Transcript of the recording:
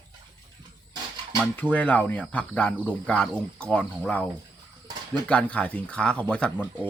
มันช่วยให้เราเนี่ยผลักดันอุดมการณ์องค์กรของเรา ด้วยการขายสินค้าของบริษัทมนโอ